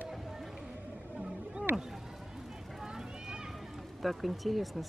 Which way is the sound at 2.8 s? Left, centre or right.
Centre.